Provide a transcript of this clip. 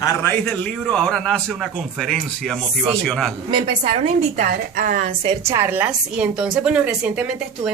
A raíz del libro ahora nace una conferencia motivacional. Sí, me empezaron a invitar a hacer charlas y entonces, bueno, recientemente estuve